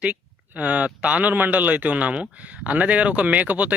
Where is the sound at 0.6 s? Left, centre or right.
Right.